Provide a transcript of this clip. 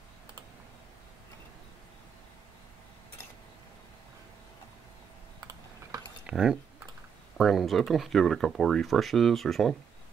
All right, random's open. Give it a couple refreshes. There's one.